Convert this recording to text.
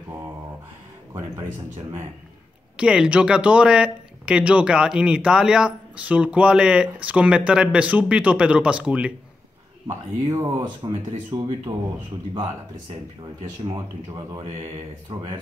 Con il Paris Saint-Germain. Chi è il giocatore che gioca in Italia sul quale scommetterebbe subito Pedro Pasculli? Ma io scommetterei subito su Dybala, per esempio, mi piace molto, un giocatore estroverso.